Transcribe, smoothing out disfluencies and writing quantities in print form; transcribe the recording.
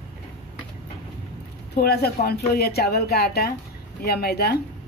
थोड़ा सा कॉर्नफ्लोर या चावल का आटा या मैदा।